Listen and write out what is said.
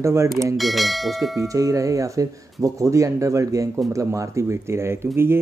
Underworld gang जो है उसके पीछे ही रहे या फिर वो खुद ही अंडरवर्ल्ड गैंग को मतलब मारती पीटती रहे, क्योंकि ये।